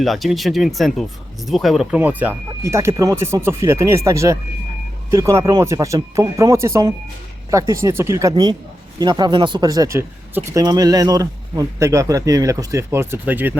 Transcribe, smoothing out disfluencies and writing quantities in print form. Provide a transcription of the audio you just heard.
99 centów, z 2 euro promocja. I takie promocje są co chwilę. To nie jest tak, że tylko na promocję patrzę. Promocje są praktycznie co kilka dni i naprawdę na super rzeczy. Co tutaj mamy? Lenor. No, tego akurat nie wiem, ile kosztuje w Polsce. Tutaj 19.